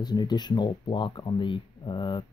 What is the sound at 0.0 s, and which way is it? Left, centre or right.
Speech, centre.